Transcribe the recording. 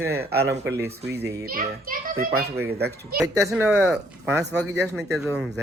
આરામ કરી લઈએ, સુઈ જઈએ, એટલે પછી 5 વાગે જાગશું. અત્યારે છે ને હવે 5 વાગી જશે ને, અત્યારે જો હું.